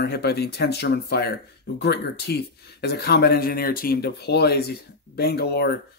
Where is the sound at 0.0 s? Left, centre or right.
Left.